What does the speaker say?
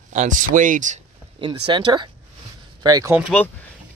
And suede in the center. Very comfortable.